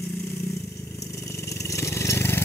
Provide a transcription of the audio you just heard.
(no speech)